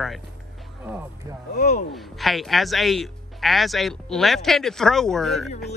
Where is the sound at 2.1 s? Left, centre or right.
Centre.